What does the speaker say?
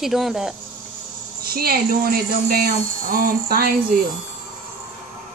She doing that? She ain't doing it them damn things here.